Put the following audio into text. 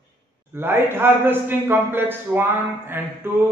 Light harvesting complex 1 and 2.